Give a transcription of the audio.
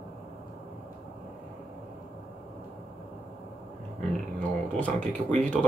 うん、お父さん結局いい人だ。